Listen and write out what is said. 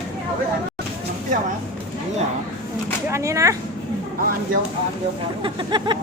เฮ้ยอันมันเปรี้ยวไหมนี่เหรอ คืออันนี้นะ เอาอันเดียวเอาอันเดียวพอ.